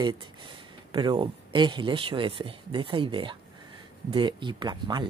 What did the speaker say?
Este. Pero es el hecho ese, de esa idea, y plasmarla.